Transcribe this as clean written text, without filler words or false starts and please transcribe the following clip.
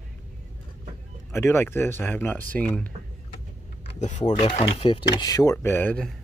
I do like this. I have not seen the Ford F-150 short bed.